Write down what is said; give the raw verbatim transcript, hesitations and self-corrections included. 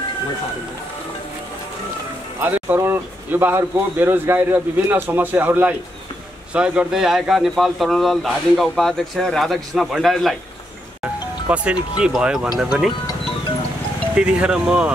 आज तरुण युवाहरूको बेरोजगारी र विभिन्न समस्याहरूलाई सहयोग गर्दै आएका नेपाल तरुण दल धादिङका उपाध्यक्ष राधाकृष्ण भण्डारीलाई कसरी के भयो भन्दा पनि त्यतिखेर म।